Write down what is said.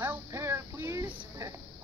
Help here, please.